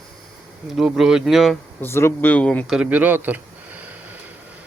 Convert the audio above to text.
Доброго дня. Зробив вам карбюратор.